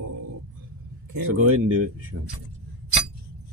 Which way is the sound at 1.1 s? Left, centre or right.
Right.